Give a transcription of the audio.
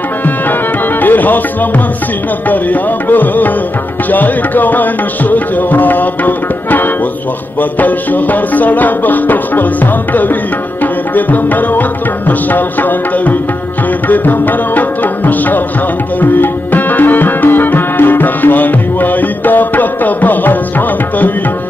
ډېر حوصله من سینه دریاب، چای کوی نشو جواب. اوس وخت بدل شو، هر سړی به خپل خپل ځان ته وي. خیر دې د مروتو مشال خان ته وي، خیر دې د مروتو مشال خان ته وي. خاني وایي دا پته به هر ځوان ته وي.